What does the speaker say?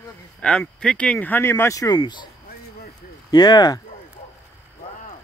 I'm picking honey mushrooms. Honey mushrooms. Yeah. Wow.